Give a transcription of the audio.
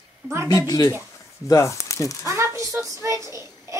Бидли. Да. Она присутствует.